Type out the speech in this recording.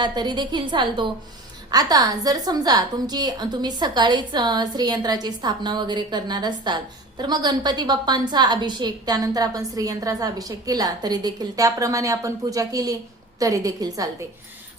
तरी देखील चालतो. आता जर समजा तुम्ही सकाळीच श्रीयंत्राची स्थापना वगैरे करणार असाल तर मग गणपती बाप्पांचा अभिषेक, त्यानंतर आपण श्रीयंत्राचा अभिषेक केला तरी देखील, त्याप्रमाणे आपण पूजा केली तरी देखील चालते.